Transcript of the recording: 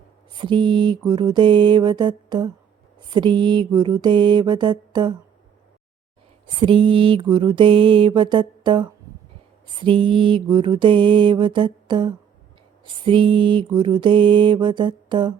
Shri Gurudev Datta, Shri Gurudev Datta, Shri Gurudev Datta, Shri Gurudev Datta, Shri Gurudev Datta.